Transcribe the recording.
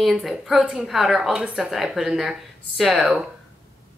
I have protein powder, all the stuff that I put in there. So